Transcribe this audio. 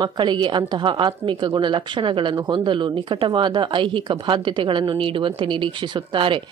ಮಕ್ಕಳಿಗೆ ಅಂತಹ ಆತ್ಮಿಕ ಗುಣಲಕ್ಷಣಗಳನ್ನು ಹೊಂದಲು ನಿಕಟವಾದ ಐಹಿಕ ಬಾಧ್ಯತೆಗಳನ್ನು ನೀಡುವಂತೆ ನಿರೀಕ್ಷಿಸುತ್ತಾರೆ.